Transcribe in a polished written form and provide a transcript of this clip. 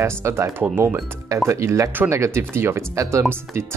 Has a dipole moment, and the electronegativity of its atoms determines